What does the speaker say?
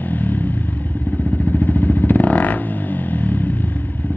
(no speech)